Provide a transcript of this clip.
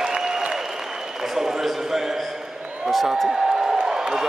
What's up, Grizzly fans? Ashanti.